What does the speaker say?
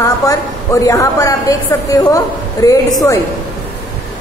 पर और यहाँ पर आप देख सकते हो रेड सॉइल।